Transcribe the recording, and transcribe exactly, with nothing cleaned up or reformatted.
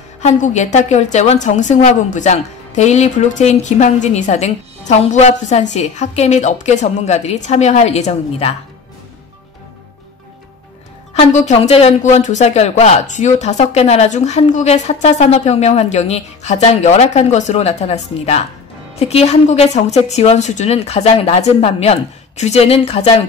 한국예탁결제원 정승화 본부장, 데일리 블록체인 김항진 이사 등 정부와 부산시, 학계 및 업계 전문가들이 참여할 예정입니다. 한국경제연구원 조사 결과 주요 다섯 개 나라 중 한국의 사 차 산업혁명 환경이 가장 열악한 것으로 나타났습니다. 특히 한국의 정책 지원 수준은 가장 낮은 반면 규제는 가장